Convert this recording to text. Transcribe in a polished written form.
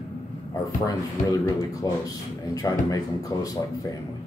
Our friends really, really close and try to make them close like family.